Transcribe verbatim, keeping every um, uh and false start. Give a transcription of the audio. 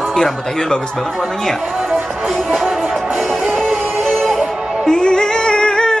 Ih, rambut Taehyun bagus banget warnanya ya.